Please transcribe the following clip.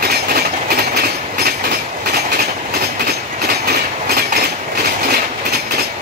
(no speech)